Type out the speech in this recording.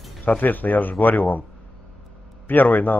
Соответственно, я же говорил вам, первый